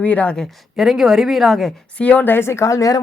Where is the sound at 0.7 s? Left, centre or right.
Centre.